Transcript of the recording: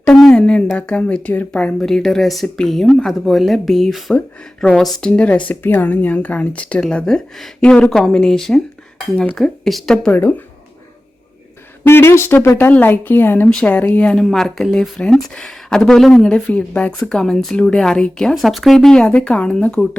പെട്ടെന്ന് തന്നെ ഉണ്ടാക്കാൻ പറ്റിയ ഒരു പഴംപൊരിയുടെ റെസിപ്പിയും അതുപോലെ ബീഫ് റോസ്റ്റിന്റെ റെസിപ്പിയാണ് ഞാൻ കാണിച്ചിട്ടുള്ളത്. ഈ ഒരു കോമ്പിനേഷൻ നിങ്ങൾക്ക് ഇഷ്ടപ്പെടും. വീഡിയോ ഇഷ്ടപ്പെട്ടാൽ ലൈക്ക് ചെയ്യാനും ഷെയർ ചെയ്യാനും മറക്കല്ലേ ഫ്രണ്ട്സ്. അതുപോലെ നിങ്ങളുടെ ഫീഡ്ബാക്ക്സ് കമൻസിലൂടെ അറിയിക്കുക. സബ്സ്ക്രൈബ് ചെയ്യാതെ കാണുന്ന.